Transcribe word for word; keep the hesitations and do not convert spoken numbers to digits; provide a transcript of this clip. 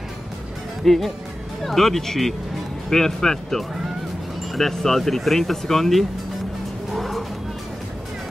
E dodici. Perfetto. Adesso altri trenta secondi.